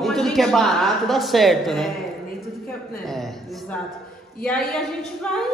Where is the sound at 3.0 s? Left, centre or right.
Centre.